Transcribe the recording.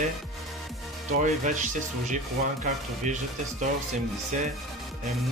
Той вече се сложи колан, както виждате, 180 е.